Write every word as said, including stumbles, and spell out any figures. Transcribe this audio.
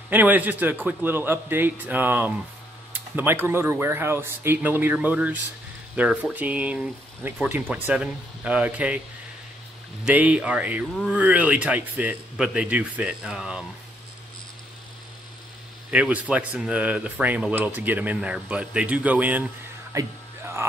Anyways, just a quick little update. Um, the Micromotor Warehouse eight millimeter motors, they're fourteen, I think fourteen point seven uh, K. They are a really tight fit, but they do fit. Um, it was flexing the, the frame a little to get them in there, but they do go in. I,